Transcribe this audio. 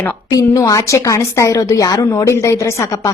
Pin ಆಚೆ ಕಾಣಿಸ್ತಾ ಇರೋದು ಯಾರು ನೋಡಿಲ್ದ ಇದ್ರೆ ಸಾಕಪ್ಪ.